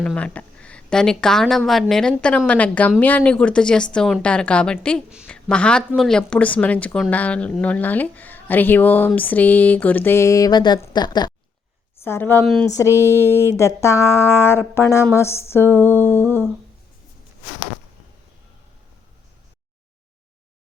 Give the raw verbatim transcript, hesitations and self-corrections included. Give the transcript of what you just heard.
అన్నమాట. దానికి కారణం వారు నిరంతరం మన గమ్యాన్ని గుర్తు చేస్తూ ఉంటారు కాబట్టి మహాత్ములు ఎప్పుడు స్మరించకుండా ఉండాలి. హరి ఓం శ్రీ గురుదేవ దత్త. సర్వం శ్రీ దత్తార్పణమస్తు.